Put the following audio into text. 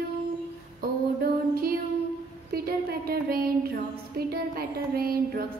Oh, don't you? Pitter patter raindrops, pitter patter raindrops.